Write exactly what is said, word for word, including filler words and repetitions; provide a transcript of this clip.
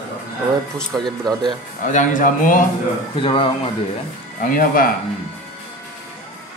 Oe push kagen berade. Jangi samo. Kujawa ong ade. Angi haba.